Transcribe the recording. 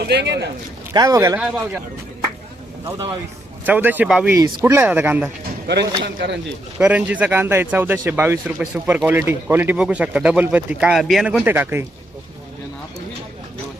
काय भाव गेला? 1422. कुठला आहे आता कांदा? करंजी. करंजीचा कांदा आहे, 1422 रुपये. Super quality. Quality बघू शकता, डबल पत्ती. का बियाणं कोणते का काही?